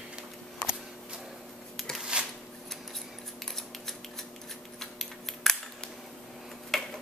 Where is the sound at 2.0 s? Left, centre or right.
Right.